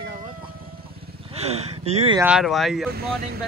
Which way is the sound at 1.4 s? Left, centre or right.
Right.